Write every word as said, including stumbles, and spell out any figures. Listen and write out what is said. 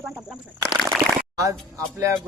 आज आपल्या.